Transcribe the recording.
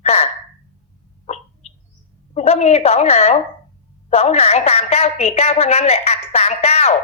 ค่ะ ก็มีสองหาง สองหาง 39 49 เท่านั้นแหละ อัด 39